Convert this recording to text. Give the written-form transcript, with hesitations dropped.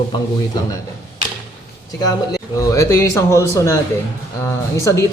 Pangguhit lang natin. So, ito yung isang hole saw natin. Ang isa dito.